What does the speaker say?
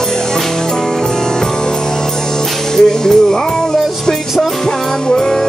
If you'll only speak some kind words.